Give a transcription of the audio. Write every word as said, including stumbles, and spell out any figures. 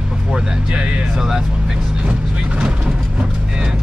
Before that turn. Yeah, yeah. So that's what fixed it. Sweet. And